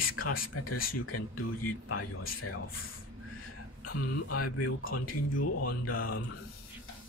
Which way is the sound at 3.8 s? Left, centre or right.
Left.